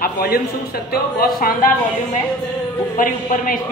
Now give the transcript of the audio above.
आप वॉल्यूम सुन सकते हो, बहुत शानदार वॉल्यूम है। ऊपर ही ऊपर में इसमें।